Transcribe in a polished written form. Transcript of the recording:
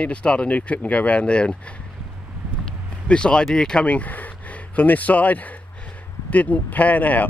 Need to start a new clip and go around there, and this idea coming from this side didn't pan out.